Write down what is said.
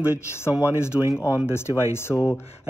Which someone is doing on this device. So